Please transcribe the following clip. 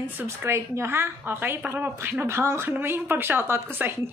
Subscribe nyo ha, okay? Para mapakinabangan ko naman yung pag-shoutout ko sa inyo.